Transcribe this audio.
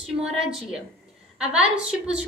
De moradia. Há vários tipos de